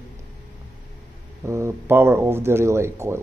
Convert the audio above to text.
Power of the relay coil.